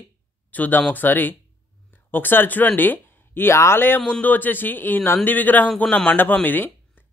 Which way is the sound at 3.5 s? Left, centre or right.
Left.